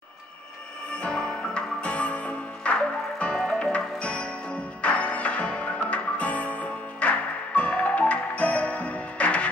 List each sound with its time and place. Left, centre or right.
0.9 s music: left